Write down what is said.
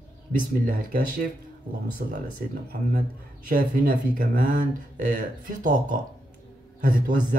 بسم الله الكاشف، اللهم صل على سيدنا محمد. شايف هنا في كمان في طاقة هتتوزع.